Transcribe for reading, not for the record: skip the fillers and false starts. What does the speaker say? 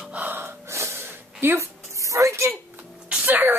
You freaking serious?